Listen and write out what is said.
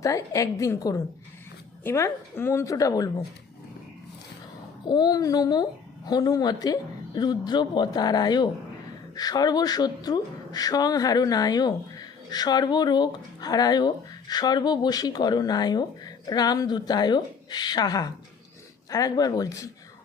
সপ্তাহে একদিন করুন। এবার মন্ত্রটা বলবো। ওম নমো হনুমতে রুদ্রপতারায় সর্বশত্রু সংহারণায় সর্বরোগ হারায় সর্ববশীকরণায় রামদূতায় সাহা। আর একবার বলছি।